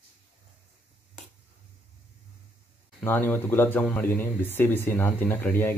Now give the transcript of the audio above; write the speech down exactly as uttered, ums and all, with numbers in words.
ನಾನಿವತ್ತು ಗುಲಾಬ್ ಜಾಮೂನ್ ಮಾಡಿದ್ದೀನಿ, ಬಿಸಿ ಬಿಸಿ ನಾನು ತಿನ್ನಕ್ಕೆ ರೆಡಿಯಾಗಿ.